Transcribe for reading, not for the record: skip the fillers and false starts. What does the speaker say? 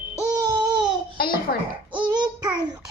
Elephant. Elephant.